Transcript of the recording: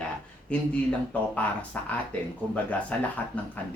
Hindi lang to para sa atin, kumbaga sa lahat ng kandidato.